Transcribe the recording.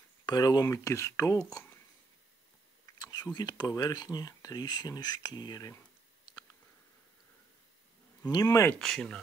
Переломи кісток, сухість поверхні, тріщини шкіри. Німеччина.